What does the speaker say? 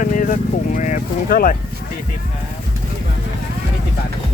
อันนี้สักถุงเนี่ยถุงเท่าไหร่ 40ครับ นี่10 บาท.